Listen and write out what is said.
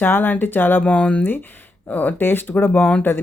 చాలా అంటే చాలా బాగుంది, టేస్ట్ కూడా బాగుంటుంది.